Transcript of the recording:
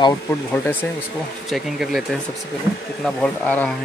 Output voltage है उसको checking कर लेते हैं। सबसे पहले कितना वोल्ट आ रहा है।